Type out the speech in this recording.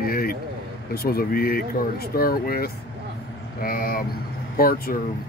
V8. This was a V8 car to start with. Parts are